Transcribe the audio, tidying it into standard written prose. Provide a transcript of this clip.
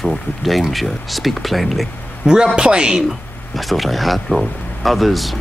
Fraught with danger. Speak plainly. Real plain. I thought I had, Lord. Others.